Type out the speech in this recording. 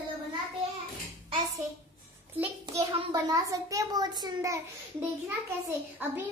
चलो बनाते हैं। ऐसे लिख के हम बना सकते हैं, बहुत सुंदर। देखना कैसे अभी।